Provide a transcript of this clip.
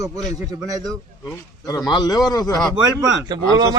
પૂરી city બનાવી દઉં. અરે માલ લેવાનો છે. હા. બોલ પણ. બોલવા.